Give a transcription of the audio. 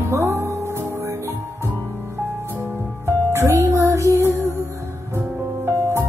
Morning, dream of you.